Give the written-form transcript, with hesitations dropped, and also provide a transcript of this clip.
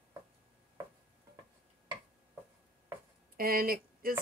And it is